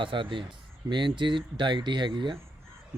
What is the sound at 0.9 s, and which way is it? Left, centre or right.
Speech, right.